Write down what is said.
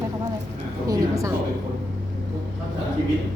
ช้คำว่าอะไร นี่ภาษา ชีวิต